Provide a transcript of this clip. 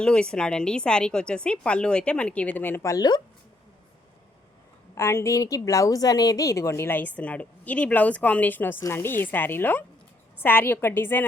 పళ్ళు ఇస్తున్నాడండి. ఈ శారీకి వచ్చేసి పళ్ళు అయితే మనకి ఈ విధమైన పళ్ళు. అండ్ దీనికి బ్లౌజ్ అనేది ఇదిగోండి ఇలా ఇస్తున్నాడు. ఇది బ్లౌజ్ కాంబినేషన్ వస్తుందండి ఈ శారీలో. శారీ యొక్క డిజైన్.